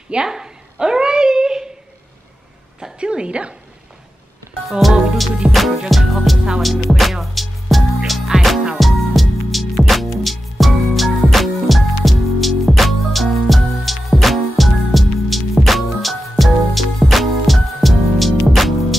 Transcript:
Yeah? Alrighty. Talk to you later. Oh, we do two different projections. Okay, sawa, nimekuelewa. Aya, sawa.